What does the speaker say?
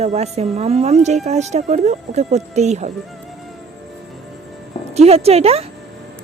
বাসে মাম্মাম যে কাজটা করবে ওকে করতেই হবে। কি হচ্ছে এটা?